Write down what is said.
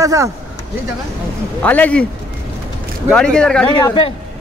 आल्या जी, गाड़ी किधर, गाड़ी किधर?